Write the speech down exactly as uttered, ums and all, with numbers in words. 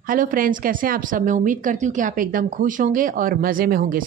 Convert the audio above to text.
Hello friends, कैसे हैं आप सब? मैं उम्मीद करती हूँ कि आप एकदम खुश होंगे और मज़े में होंगे।